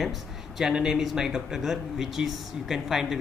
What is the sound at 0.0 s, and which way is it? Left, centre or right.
Speech, centre.